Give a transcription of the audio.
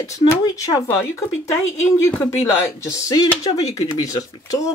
To know each other. You could be dating, you could be like just seeing each other, you could be just be talking.